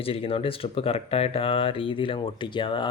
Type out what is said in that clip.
വെച്ചിരിക്കുന്നതുകൊണ്ട് strip കറക്റ്റായിട്ട് ആ രീതിയിൽ അങ്ങ് ഒട്ടിക്കുക.